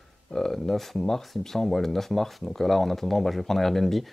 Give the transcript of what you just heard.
9 mars, il me semble, ouais, le 9 mars. Donc là, en attendant, bah, je vais prendre un Airbnb.